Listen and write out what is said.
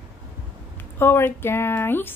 Alright guys.